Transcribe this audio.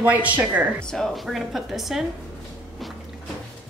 White sugar. So we're gonna put this in.